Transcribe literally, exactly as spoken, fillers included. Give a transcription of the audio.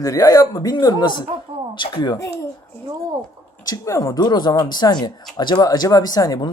Ya yapma. Bilmiyorum nasıl Baba. Çıkıyor. Yok. Çıkmıyor mu? Dur o zaman bir saniye. Acaba acaba bir saniye. Bunu